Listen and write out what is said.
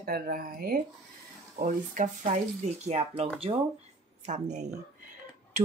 कर रहा है। और इसका प्राइस देखिए आप लोग, जो सामने आइए।